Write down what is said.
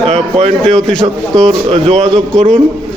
পয়েন্টে অতি সত্বর যোগাযোগ করুন।